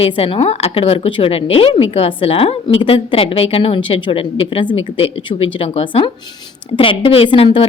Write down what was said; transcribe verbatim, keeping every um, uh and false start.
వేసానో అక్కడి వరకు చూడండి. మీకు అసలు మిగతా థ్రెడ్ వేయకుండా ఉంచాను చూడండి, డిఫరెన్స్ మీకు చూపించడం కోసం. థ్రెడ్ వేసినంత వరకు.